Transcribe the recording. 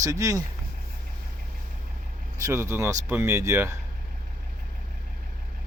Сидінь. Що тут у нас по медіа?